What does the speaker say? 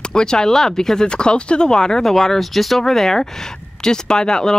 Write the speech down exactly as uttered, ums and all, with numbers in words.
which I love because it's close to the water. The water is just over there, just by that little